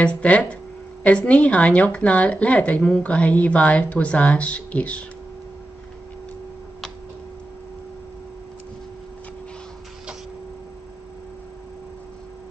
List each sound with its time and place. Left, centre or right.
0.0 s speech: centre